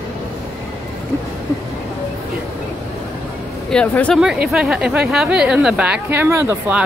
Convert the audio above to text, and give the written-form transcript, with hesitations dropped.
Yeah, for somewhere, if I have it in the back camera, the flash